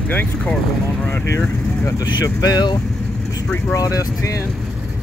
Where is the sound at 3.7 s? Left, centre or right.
Left.